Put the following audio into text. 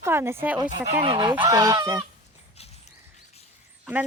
Несе ось таке невеличке яйце.